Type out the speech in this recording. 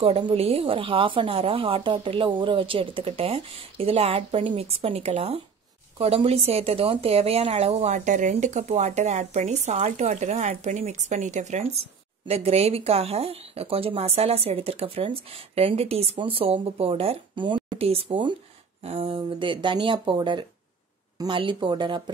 கொடம்புளி ஒரு half an ஹவராக hot வாட்டரில் ஊற வச்சு எடுத்துக்கிட்டேன். இதில் ஆட் பண்ணி மிக்ஸ் பண்ணிக்கலாம். கொடம்புளி சேர்த்ததும் தேவையான அளவு water 2 cup water add பண்ணி சால்ட் வாட்டரும் ஆட் பண்ணி மிக்ஸ் பண்ணிட்டேன் ஃப்ரெண்ட்ஸ். இந்த கிரேவிக்காக கொஞ்சம் மசாலாஸ் எடுத்திருக்கேன் ஃப்ரெண்ட்ஸ். 2 டீஸ்பூன் சோம்பு பவுடர், 3 டீஸ்பூன் இது தனியா பவுடர், மல்லி பவுடர், அப்புறம்.